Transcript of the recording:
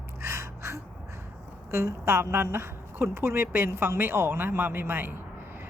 เออ ตามนั้นนะ คนพูดไม่เป็นฟังไม่ออกนะ มาใหม่ๆ